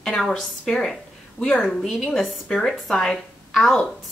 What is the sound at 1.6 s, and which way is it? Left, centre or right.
A woman's voice, centre.